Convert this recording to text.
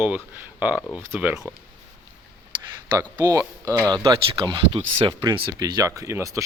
А зверху. Так, по датчикам тут все, в принципі, як і на 100.